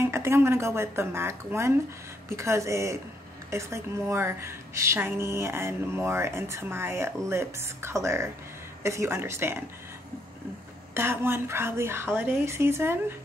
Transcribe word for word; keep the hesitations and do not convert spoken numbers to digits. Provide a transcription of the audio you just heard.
I think I'm gonna go with the MAC one because it it's like more shiny and more into my lips color, if you understand. That one probably holiday season.